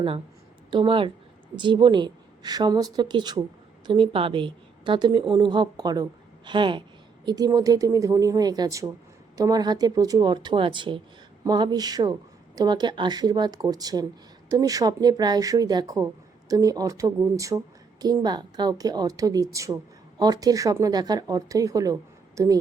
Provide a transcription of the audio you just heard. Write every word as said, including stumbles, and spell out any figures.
না। তোমার জীবনে সমস্ত কিছু তুমি পাবে, তা তুমি অনুভব করো। হ্যাঁ, ইতিমধ্যে তুমি ধনী হয়ে গেছো। তোমার হাতে প্রচুর অর্থ আছে। মহাবিশ্ব তোমাকে আশীর্বাদ করছেন। তুমি স্বপ্নে প্রায়শই দেখো তুমি অর্থ গুনছ কিংবা কাউকে অর্থ দিচ্ছ। অর্থের স্বপ্ন দেখার অর্থই হলো তুমি।